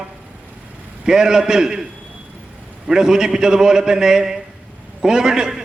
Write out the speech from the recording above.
കേരളത്തിൽ ഇവിടെ സൂചിപ്പിച്ചതുപോലെ തന്നെ കോവിഡ്.